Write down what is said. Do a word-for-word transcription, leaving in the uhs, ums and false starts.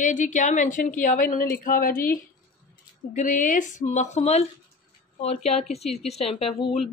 ये जी क्या मेंशन किया हुआ है इन्होंने, लिखा हुआ है जी ग्रेस मखमल और क्या किस चीज़ की स्टैम्प है, वूल।